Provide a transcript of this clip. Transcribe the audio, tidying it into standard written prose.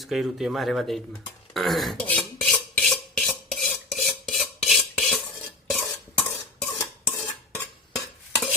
કર્યું તે એમાં રેવા દે.